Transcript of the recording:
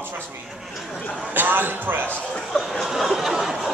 Trust me. Not impressed.